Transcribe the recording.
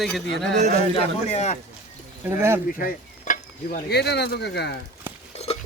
রেখে দিয়ে না। এটা না তো কাকা।